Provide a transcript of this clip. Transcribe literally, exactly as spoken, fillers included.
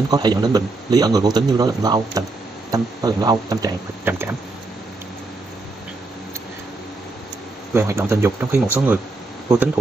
Có thể dẫn đến bệnh lý ở người vô tính như rối loạn lo âu, tâm, tâm rối loạn lo âu, tâm trạng và trầm cảm. Về hoạt động tình dục, trong khi một số người vô tính thủ.